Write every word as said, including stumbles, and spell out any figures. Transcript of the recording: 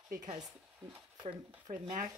Because for, for